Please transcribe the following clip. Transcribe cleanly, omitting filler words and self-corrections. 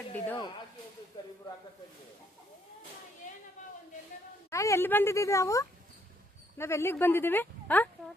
ಇದು ಎಲ್ಲಿ ಬಂದಿದ್ದೀವಿ ನಾವು? ನಾವ್ ಎಲ್ಲಿಗೆ ಬಂದಿದ್ದೀವಿ? ಹಾ.